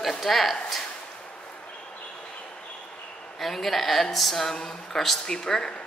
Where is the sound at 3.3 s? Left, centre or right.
Centre.